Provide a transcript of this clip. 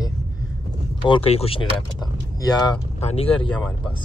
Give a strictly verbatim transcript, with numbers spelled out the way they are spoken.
और कहीं कुछ नहीं रह पाता, या नानी घर या हमारे पास।